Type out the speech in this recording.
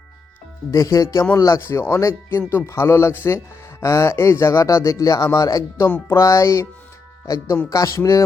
দেখে কেমন লাগছে? অনেক কিন্তু ভালো লাগছে। এই জায়গাটা দেখলে আমার একদম প্রায় একদম কাশ্মীরের।